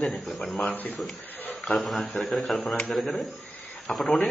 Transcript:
ලබන්න. මානසිකව කල්පනා කර කර කල්පනා කර කර අපට ඕනේ.